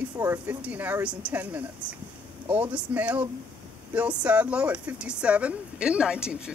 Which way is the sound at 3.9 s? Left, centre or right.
Right.